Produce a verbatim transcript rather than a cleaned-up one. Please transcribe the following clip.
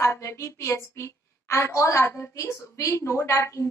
Under D P S P and all other things, we know that in